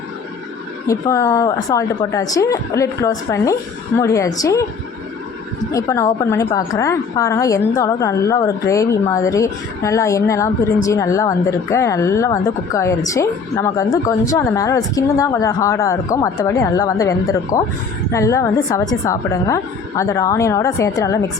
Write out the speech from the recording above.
இப்போ சால்ட்டு போட்டாச்சு, lid close பண்ணி மூடியாச்சு. இப்போ நான் ஓப்பன் பண்ணி பார்க்குறேன். பாருங்கள், எந்த அளவுக்கு நல்லா ஒரு கிரேவி மாதிரி நல்லா எண்ணெய்லாம் பிரிஞ்சு நல்லா வந்திருக்கு. நல்லா வந்து குக் ஆயிருச்சு. நமக்கு வந்து கொஞ்சம் அந்த மேலே ஸ்கின்னு தான் கொஞ்சம் ஹார்டாக இருக்கும், மற்றபடி நல்லா வந்து வெந்திருக்கும். நல்லா வந்து சவைச்சி சாப்பிடுங்க. அதோட ஆனியனோட சேர்த்து நல்லா மிக்ஸ்.